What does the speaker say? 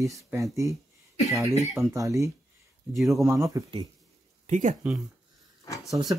30, 35, 40, 45, 0 को मानो 50, ठीक है। सबसे।